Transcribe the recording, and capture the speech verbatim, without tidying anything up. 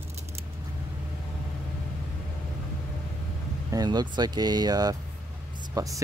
And it looks like a uh, it's about